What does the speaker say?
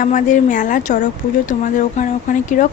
আমাদের মেলা চড়ক পুজো, তোমাদের ওখানে ওখানে কীরকম?